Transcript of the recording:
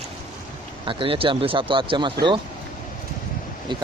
Akhirnya diambil satu aja Mas Bro.